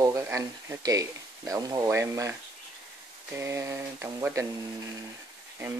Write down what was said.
Các anh, các chị đã ủng hộ em trong quá trình em.